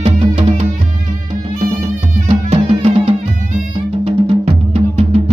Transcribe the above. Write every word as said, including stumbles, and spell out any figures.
(no speech)